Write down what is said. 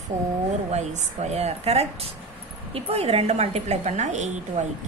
4y square, correct? இப்போ இது ரெண்டும் மல்டிப்ளை பண்ணால் 8y.